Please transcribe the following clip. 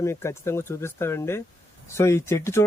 మీకు ఖచ్చితంగా చూపిస్తామండి. సో ఈ చెట్టు.